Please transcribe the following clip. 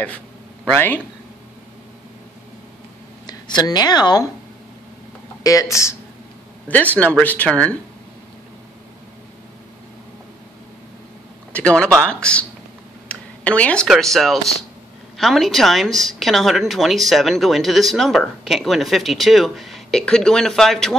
Right? So now it's this number's turn to go in a box. And we ask ourselves, how many times can 127 go into this number? Can't go into 52. It could go into 520.